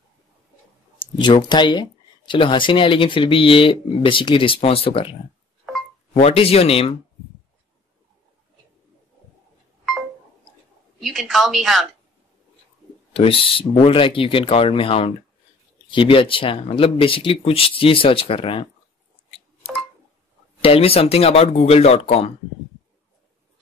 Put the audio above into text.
Joke था ये, चलो हंसी नहीं आया लेकिन फिर भी ये बेसिकली रिस्पॉन्स तो कर रहा है। What is your name? You can call me Hound. तो इस बोल रहा है कि you can call me Hound, ये भी अच्छा है, मतलब बेसिकली कुछ चीज सर्च कर रहे हैं। Tell me something about google.com।